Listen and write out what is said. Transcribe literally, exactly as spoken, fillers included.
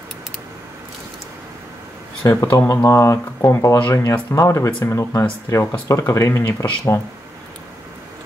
Все, и потом на каком положении останавливается минутная стрелка, столько времени прошло.